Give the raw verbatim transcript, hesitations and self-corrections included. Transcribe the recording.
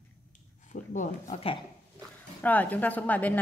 Football. Ok. Rồi, chúng ta xuống bài bên này.